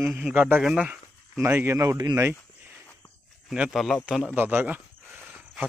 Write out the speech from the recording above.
Gada gena, nai gena, huding nai. Ne talab tana dada ga.